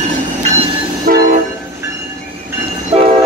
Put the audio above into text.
(no speech)